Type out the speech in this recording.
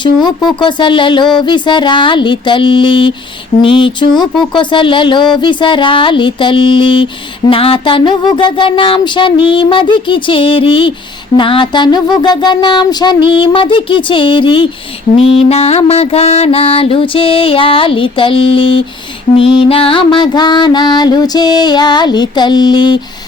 చూపు కొసలలో విసరాలి తల్లి, నీ చూపు కొసలలో విసరాలి తల్లి. నా తనువు గగనాంశ నీ మదికి చేరి, నా తనువు గగనాంశ నీ మదికి చేరి, నీ నామగానాలు చేయాలి తల్లి, నీ నామగానాలు చేయాలి తల్లి.